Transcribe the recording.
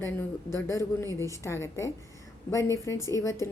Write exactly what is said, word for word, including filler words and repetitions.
ದೊಡ್ಡವ್ರಿಗೂ ಇದು ಇಷ್ಟ ಆಗುತ್ತೆ. ಬನ್ನಿ ಫ್ರೆಂಡ್ಸ್, ಇವತ್ತಿನ.